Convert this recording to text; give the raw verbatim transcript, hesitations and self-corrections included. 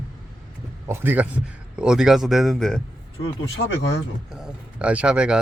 어디 가서 어디 가서 내는데? 저 또 샵에 가야죠. 아, 샵에 가.